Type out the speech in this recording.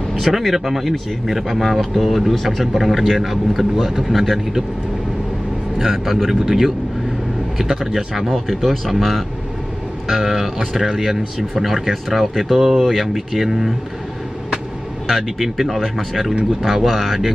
Sebenarnya mirip sama ini sih, mirip sama waktu dulu Samson pernah ngerjain album kedua tuh, Penantian Hidup, tahun 2007. Kita kerjasama waktu itu sama Australian Symphony Orchestra waktu itu yang bikin dipimpin oleh Mas Erwin Gutawa. Dia